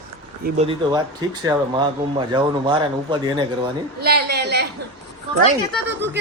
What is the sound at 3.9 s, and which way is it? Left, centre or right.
Speech, right.